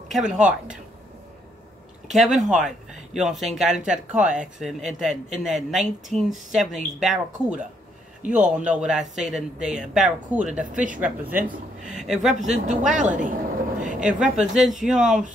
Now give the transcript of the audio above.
Kevin Hart. Kevin Hart, you know what I'm saying, got into that car accident in that 1970s Barracuda. You all know what I say the Barracuda, the fish represents. It represents duality. It represents, you know what I'm